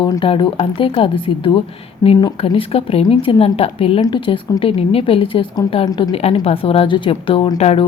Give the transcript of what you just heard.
ఉంటాడు. అంతేకాదు సిద్ధు, నిన్ను కనిష్క ప్రేమించిందంట, పెళ్ళంటూ చేసుకుంటే నిన్నే పెళ్లి చేసుకుంటా అంటుంది అని బసవరాజు చెప్తూ ఉంటాడు.